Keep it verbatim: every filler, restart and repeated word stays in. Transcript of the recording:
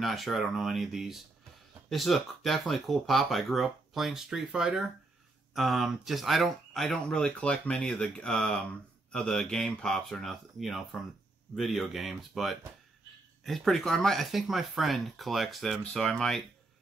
Not sure. I don't know any of these. This is a definitely a cool pop. I grew up playing Street Fighter. Um, just I don't I don't really collect many of the um, of the game pops or nothing, you know, from video games, but it's pretty cool. I might I think my friend collects them, so I might.